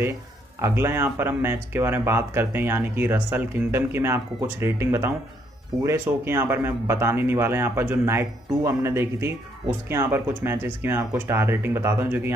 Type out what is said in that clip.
अगला यहाँ पर हम मैच के बारे में बात करते हैं, यानी कि रेसल किंगडम की मैं आपको कुछ रेटिंग बताऊं। पूरे शो के यहाँ पर मैं बताने नहीं वाला। यहाँ पर जो नाइट 2 हमने देखी थी उसके यहाँ पर कुछ मैचेस की मैं आपको स्टार रेटिंग बताता हूँ, जो कि।